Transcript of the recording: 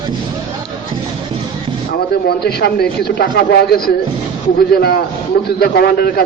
আমাদের মঞ্চের সামনে কিছু টাকা পাওয়া গেছে উপজেলা মুক্তিযোদ্ধা কমান্ডারের কাছে।